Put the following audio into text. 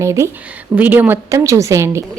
అనేది వీడియో మొత్తం చూసేయండి.